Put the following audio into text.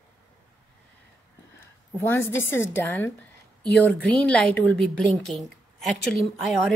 Once this is done, your green light will be blinking. Actually, I already